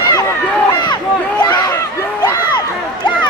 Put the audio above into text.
Yes! Yes! Yes!